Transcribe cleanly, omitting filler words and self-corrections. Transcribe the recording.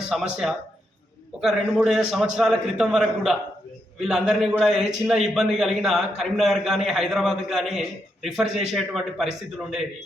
సమస్య ఒక 2-3 సంవత్సరాల క్రితం వరకు కూడా వీళ్ళందరినీ కూడా ఏ చిన్న ఇబ్బంది కలిగినా కరీంనగర్ కానీ హైదరాబాద్ కానీ రిఫర్ చేసేటువంటి పరిస్థితులు ఉండేవి.